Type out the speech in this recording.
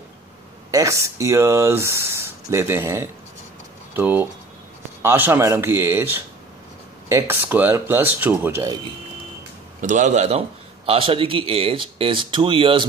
X years लेते हैं तो आशा मैडम की as x square plus 2 हो जाएगी। मैं दोबारा बताता हूं, आशा जी की as is 2 years.